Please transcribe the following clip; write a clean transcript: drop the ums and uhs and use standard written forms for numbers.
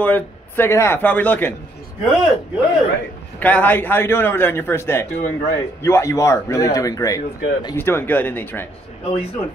For second half, how are we looking? Good, good. Great. Kyle, how are you doing over there on your first day? Doing great. You are really doing great. Feels good. He's doing good, isn't he, Trent? Oh, he's doing